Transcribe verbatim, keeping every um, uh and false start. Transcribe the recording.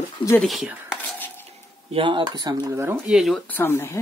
ये देखिए आप, यहाँ आपके सामने लगा रहा हूँ, ये जो सामने है।